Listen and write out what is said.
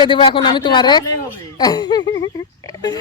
দিব এখন আমি তোমারে।